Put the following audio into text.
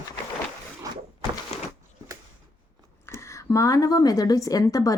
మానవ మెదడు ఎంత బరువు?